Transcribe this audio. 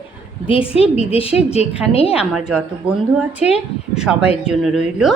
দেশে বিদেশে যেখানে আমার যত বন্ধু আছে সবাইয়ের জন্য রইল।